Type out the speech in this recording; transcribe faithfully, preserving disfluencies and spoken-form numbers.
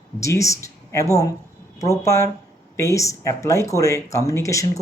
Gist এবং proper pace apply করে communication.